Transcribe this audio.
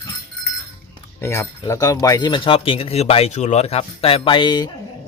นี่ครับ แล้วก็ใบที่มันชอบกินก็คือใบชูรสครับ แต่ใบ